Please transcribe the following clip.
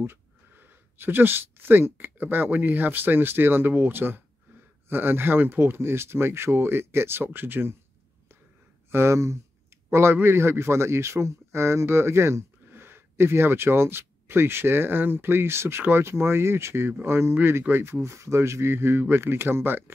So just think about when you have stainless steel underwater and how important it is to make sure it gets oxygen. Well, I really hope you find that useful. And again, if you have a chance, please share and please subscribe to my YouTube. I'm really grateful for those of you who regularly come back.